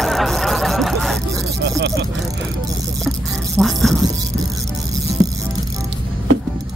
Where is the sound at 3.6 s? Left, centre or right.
Centre.